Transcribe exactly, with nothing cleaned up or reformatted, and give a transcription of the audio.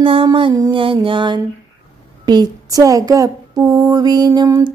മഞ്ഞ ഞാൻ. പിച്ചകപ്പൂവിനും.